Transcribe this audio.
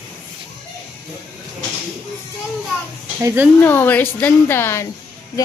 I don't know. Where is Dandan?